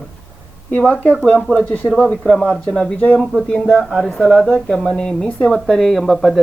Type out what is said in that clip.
ಈ ವಾಕ್ಯ ಕುವೆಂಪು ರಚಿಸಿರುವ ವಿಕ್ರಮಾರ್ಜುನ ವಿಜಯಂ ಕೃತಿಯಿಂದ ಆರಿಸಲಾದ ಕೆಮ್ಮನೆ ಮೀಸೆ ಒತ್ತರೆ ಎಂಬ ಪದ್ಯ.